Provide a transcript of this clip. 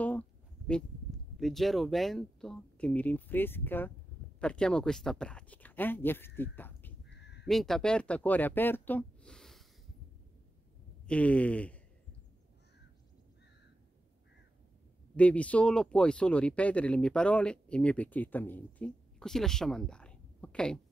Leggero vento che mi rinfresca. Partiamo questa pratica di EFT tapping. Mente aperta, cuore aperto. E puoi solo ripetere le mie parole e i miei pecchiettamenti, così lasciamo andare, ok?